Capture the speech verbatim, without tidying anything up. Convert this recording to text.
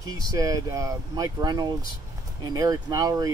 He said uh, Mike Reynolds and Eric Mallory.